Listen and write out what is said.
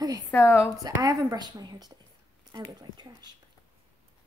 Okay, so I haven't brushed my hair today. I look like trash.